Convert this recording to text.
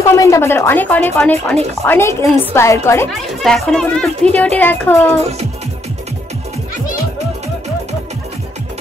Comment আমাদের অনেক অনেক অনেক অনেক অনেক ইন্সপায়ার করে। তো এখনো পর্যন্ত ভিডিওটি দেখো।